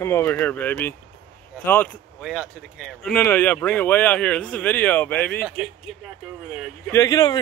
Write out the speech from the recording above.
Come over here, baby. Tell it way out to the camera. No, no, yeah, bring it way out here. This is a video, baby. Get back over there. You got Yeah, get over